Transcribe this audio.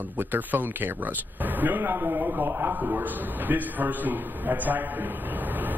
With their phone cameras. No 911 call afterwards, this person attacked me.